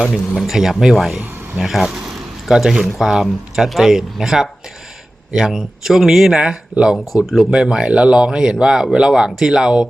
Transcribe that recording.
หนึ่งมันขยับไม่ไหวนะครับ ก็จะเห็นความชัดเจนนะครับ อย่างช่วงนี้นะลองขุดหลุมใหม่ๆแล้วลองให้เห็นว่าระหว่างที่เรา